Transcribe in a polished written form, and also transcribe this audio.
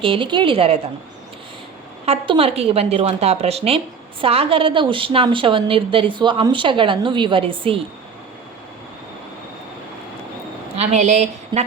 ಕೇಳಿದ್ದಾರೆ ಅದನ್ನು. 10 ಮಾರ್ಕಿಗೆ ಬಂದಿರುವಂತಹ ಪ್ರಶ್ನೆ, ಸಾಗರದ ಉಷ್ಣಾಂಶವನ್ನು ನಿರ್ಧರಿಸುವ ಅಂಶಗಳನ್ನು ವಿವರಿಸಿ. ಆಮೇಲೆ.